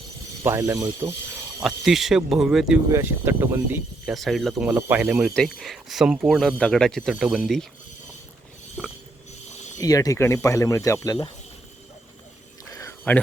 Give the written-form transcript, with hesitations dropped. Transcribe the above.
पाहायला मिळतो. अतिशय भव्य दिव्य अशी तटबंदी या साईडला तुम्हाला पाहायला मिळते. संपूर्ण दगडाची तटबंदी या ठिकाणी पाहायला मिळते आपल्याला. आणि